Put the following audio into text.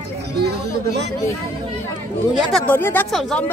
দুই হাতে ধরিয়ে দেখছো।